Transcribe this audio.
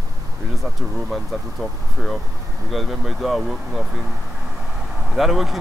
We just had to roam and had to talk free up. Because remember, you don't work nothing. Is that working?